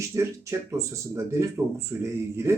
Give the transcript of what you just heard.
İştir. ÇED dosyasında deniz dolgusu ile ilgili.